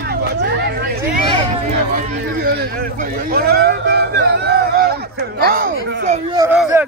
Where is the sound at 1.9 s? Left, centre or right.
Right.